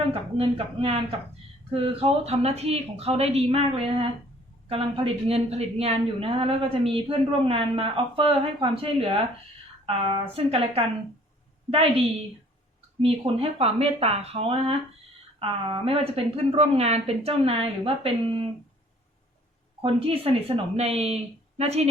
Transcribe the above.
รื่องกับเงินกับงานกับ คือเขาทำหน้าที่ของเขาได้ดีมากเลยนะคะ กำลังผลิตเงินผลิตงานอยู่นะคะแล้วก็จะมีเพื่อนร่วมงานมา offer ให้ความช่วยเหลือ ซึ่งกันและกัน ได้ดี มีคนให้ความเมตตาเขานะคะ ไม่ว่าจะเป็นเพื่อนร่วมงานเป็นเจ้านายหรือว่าเป็น คนที่สนิทสนมในหน้าที่